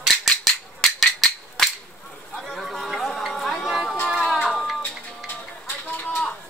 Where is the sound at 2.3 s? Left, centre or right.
Centre.